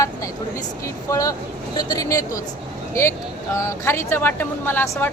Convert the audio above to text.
नाही, थोडं बिस्किट, फळं कुठंतरी नेतोच. एक खारीचा वाटा म्हणून मला असं वाटतं.